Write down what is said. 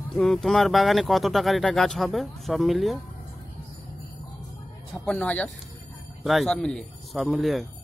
তোমার বাগানে কত টাকার এটা গাছ হবে সব মিলিয়ে? 56,000 প্রায় সব মিলিয়ে। সব মিলিয়ে।